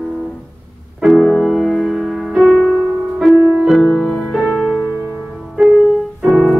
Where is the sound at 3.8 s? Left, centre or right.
Centre.